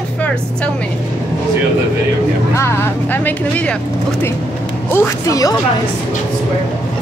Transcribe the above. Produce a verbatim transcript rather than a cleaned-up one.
First, tell me. Do you have the video camera? Ah, I'm making a video. Ух ты. Ух ты, ё.